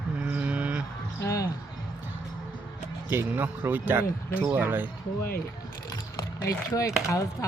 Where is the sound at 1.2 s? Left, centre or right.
Left.